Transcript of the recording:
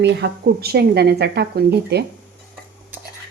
मी हा कूट शेंगदाण्याचा टाकून घेते.